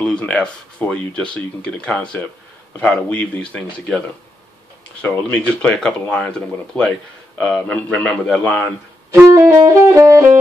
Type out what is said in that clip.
Blues in F for you, just so you can get a concept of how to weave these things together. So let me just play a couple of lines that I'm going to play. Remember that line.